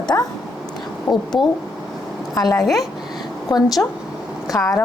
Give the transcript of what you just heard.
ఉప్పు, అలాగే కొంచెం కారం.